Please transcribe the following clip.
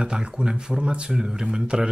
Alcuna informazione, dovremo entrare.